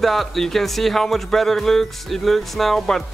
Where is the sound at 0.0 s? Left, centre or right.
Centre.